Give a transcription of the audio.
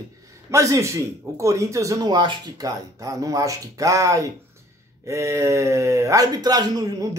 Mas enfim, o Corinthians eu não acho que cai, tá? Não acho que cai. A arbitragem não.